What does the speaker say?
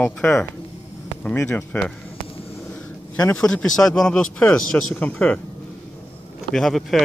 Pear or medium pear. Can you put it beside one of those pears just to compare? We have a pear.